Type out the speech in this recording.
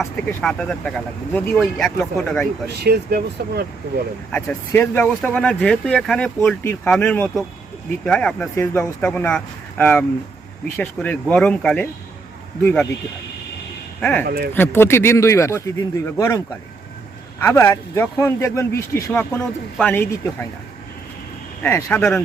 5 থেকে 7 হাজার টাকা লাগবে যদি ওই 1 লক্ষ টাকাই করে। সেচ ব্যবস্থাপনা একটু বলেন। আচ্ছা, সেচ ব্যবস্থাপনা যেহেতু এখানে পোলট্রির ফার্মের মতো দিতে হয়, আপনার সেচ ব্যবস্থাপনা বিশেষ করে গরমকালে দুইবার দিতে হয়। হ্যাঁ, হ্যাঁ, প্রতিদিন দুইবার। প্রতিদিন দুইবার গরমকালে। আবার যখন দেখবেন বৃষ্টির সময় কোনো পানি দিতে হয় না। হ্যাঁ, সাধারণ।